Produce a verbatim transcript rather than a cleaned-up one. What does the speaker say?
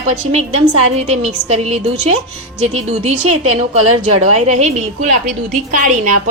પછી મેં એકદમ સારી રીતે મિક્સ કરી લીધું છે, જેથી દૂધી છે તેનો કલર જળવાઈ રહે, બિલકુલ આપણી દૂધી કાળી ના.